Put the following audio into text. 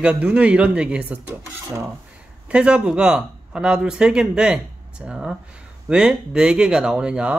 그러니까 누누이 이런 얘기 했었죠. 자, 태자부가 하나, 둘, 세 개인데, 자, 왜 네 개가 나오느냐?